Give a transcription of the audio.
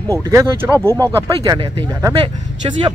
မဟုတ်တကယ်ဆိုရင်ကျွန်တော်ဘုံမောက်ကပိတ်ကန်တဲ့အသင်းဗျာ။ဒါပေမဲ့ Chelsea က